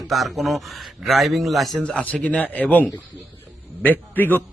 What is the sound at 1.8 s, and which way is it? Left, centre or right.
A man's voice, centre.